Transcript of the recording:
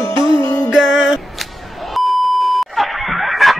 Duga.